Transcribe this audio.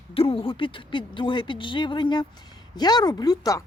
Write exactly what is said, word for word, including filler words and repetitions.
Другу під, під, друге підживлення я роблю так.